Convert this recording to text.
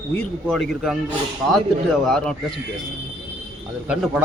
உயிருக்கு போராடிக்கிருக்காங்கிறத பார்த்துட்டு அவர் யாருனாலும் பேச முடியாது சார். அது கண்டு படம்.